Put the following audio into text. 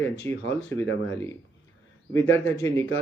यांची हॉल सुविधा मिळाली. विद्यार्थ्यांचे निकाल.